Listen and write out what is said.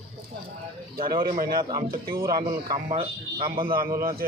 जानेवारी महिन्यात आमचं तीव्र आंदोलन, कामबंद आंदोलनाचे.